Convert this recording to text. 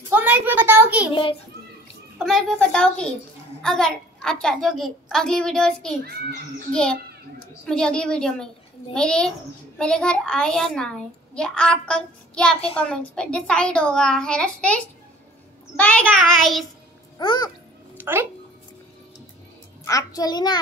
Comment में बताओ कि अगर आप चाहते हो कि अगली वीडियोस की ये मुझे अगली वीडियो में मेरे घर आए या ना आए, ये आपके कमेंट्स पे डिसाइड होगा, है ना श्रेष्ठ? Bye guys. अरे एक्चुअली ना।